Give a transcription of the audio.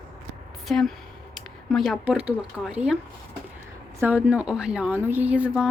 Це моя портулакарія. Заодно огляну її з вами.